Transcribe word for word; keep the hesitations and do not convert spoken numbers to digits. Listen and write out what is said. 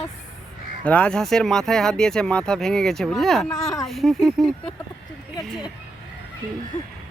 রাজহাঁসের মাথায় হাত দিয়েছে, মাথা ভেঙে গেছে, বুঝলে? ঠিক আছে।